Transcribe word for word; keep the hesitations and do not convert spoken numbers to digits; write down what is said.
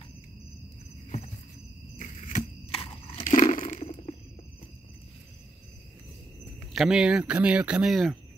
Come here, come here, come here.